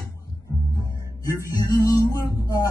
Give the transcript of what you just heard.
If you were